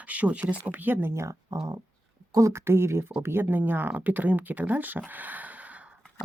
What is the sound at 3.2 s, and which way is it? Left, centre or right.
Speech, right.